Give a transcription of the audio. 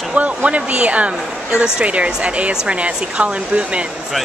Well, one of the illustrators at AS for Nancy, Colin Bootman,